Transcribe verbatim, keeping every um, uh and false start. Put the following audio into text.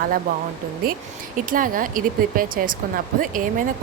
బాగుంటుంది. ఇట్లాగా ఇది ప్రిపేర్ చేసుకున్నప్పుడు ఏమైనా.